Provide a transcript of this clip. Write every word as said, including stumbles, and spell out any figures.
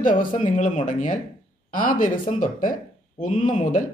ദിവസം നിങ്ങൾ മുടങ്ങിയാൽ ആ ദിവസം തൊട്ട് ഒന്ന് മുതൽ.